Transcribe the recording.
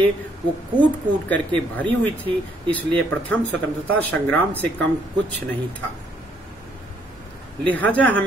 वो कूट कूट करके भरी हुई थी, इसलिए प्रथम स्वतंत्रता संग्राम से कम कुछ नहीं था। लिहाजा हमें।